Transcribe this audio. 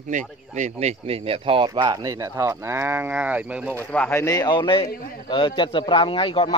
នេះនេះនេះនេះអ្នកថតបាទនេះអ្នកថតណាហើយមើលមុខច្បាស់ហើយនេះអូននេះ75ថ្ងៃគាត់មក។